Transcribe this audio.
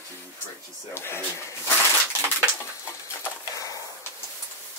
You correct yourself and then.